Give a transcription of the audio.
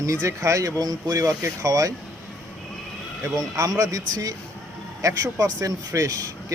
নিজে খাই এবং পরিবারকে খাওয়াই এবং আমরা দিচ্ছি 100% ফ্রেশ।